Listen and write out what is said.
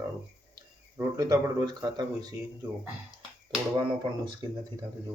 રોટલી તો આપણે રોજ ખાતા હોઈએ છીએ. જો, તોડવામાં પણ મુશ્કેલ નથી થતું. જો.